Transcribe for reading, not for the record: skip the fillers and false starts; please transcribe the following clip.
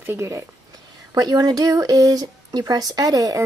Figured it. What you want to do is you press edit and